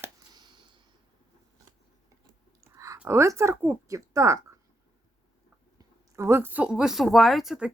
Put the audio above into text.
Лицар кубків, так. Висуваються такі.